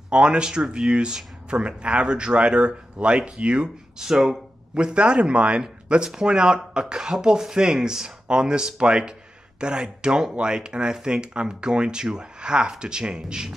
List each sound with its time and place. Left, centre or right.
0.1 s speech: right
4.0 s speech: centre
4.7 s speech: right